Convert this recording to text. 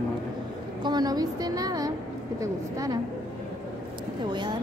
Como no viste nada que te gustara, te voy a dar.